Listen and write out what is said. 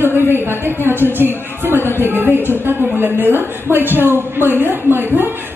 Thưa quý vị, và tiếp theo chương trình, xin mời toàn thể quý vị chúng ta cùng một lần nữa mời trầu, mời nước, mời thuốc.